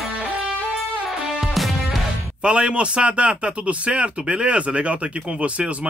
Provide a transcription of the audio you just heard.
Fala aí, moçada, tá tudo certo? Beleza? Legal tá aqui com vocês.